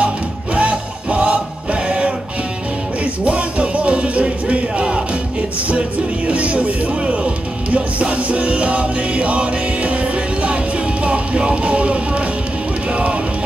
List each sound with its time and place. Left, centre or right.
0.6 s music: right